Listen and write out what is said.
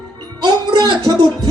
องค์ราชบุตร